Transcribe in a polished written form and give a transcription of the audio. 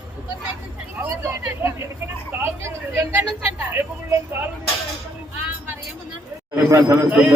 ఎక్కడి నుంచి అంట? మరి ఏముందండి?